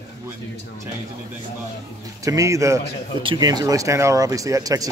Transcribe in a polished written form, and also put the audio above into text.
Wouldn't change anything about it. To me, the two games that really stand out are obviously at Texas.